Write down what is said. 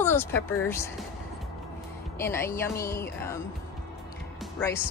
Those peppers in a yummy rice.